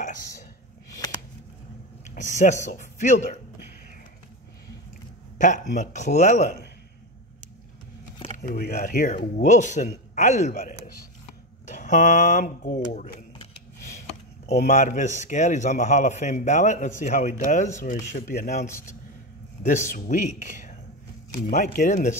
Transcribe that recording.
Cecil Fielder. Pat McClellan. What do we got here? Wilson Alvarez. Tom Gordon. Omar Vizquel, he's on the Hall of Fame ballot. Let's see how he does, where he should be announced this week. He might get in this.